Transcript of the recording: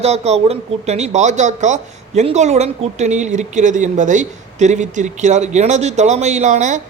பாஜகவுடன் கூட்டணி, பாஜக எங்களுடன் கூட்டணியில் இருக்கிறது என்பதை தெரிவித்திருக்கிறார். எனது தலைமையிலான